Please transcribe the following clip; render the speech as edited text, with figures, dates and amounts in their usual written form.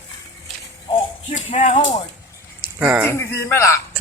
ออกคลิปแม่เฮา จริงดีๆ แม่ล่ะ